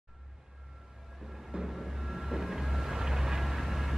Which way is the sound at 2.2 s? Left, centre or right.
Centre.